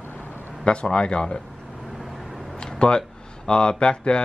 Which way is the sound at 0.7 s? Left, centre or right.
Left.